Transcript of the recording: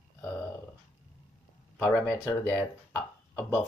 parameter that above.